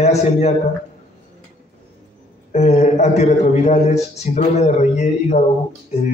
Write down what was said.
Celíaca, antirretrovirales, síndrome de Reye, hígado.